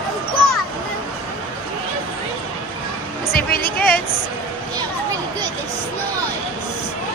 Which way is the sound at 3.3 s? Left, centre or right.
Left.